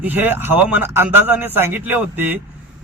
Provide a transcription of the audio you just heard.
हे हवामान अंदाजाने सांगितले होते.